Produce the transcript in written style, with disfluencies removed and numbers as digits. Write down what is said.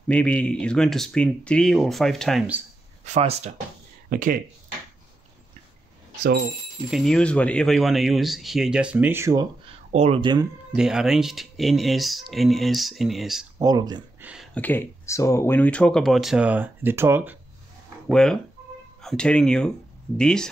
Maybe it's going to spin 3 or 5 times faster. Okay, so you can use whatever you want to use here. Just make sure all of them, they arranged NS, NS, NS, all of them. Okay, so when we talk about the torque, well, I'm telling you, this.